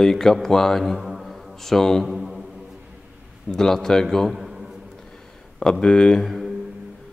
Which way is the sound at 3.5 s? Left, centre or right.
Centre.